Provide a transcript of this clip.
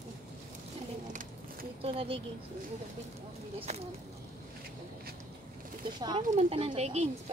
Dito na leggings. Yung gabi, oh, bilis na. Ano. Dito siya. Para naman tanan leggings.